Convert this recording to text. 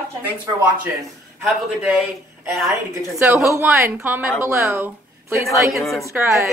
Thanks for watching. Have a good day, and I need to get to So who won? Comment below. Please like and subscribe.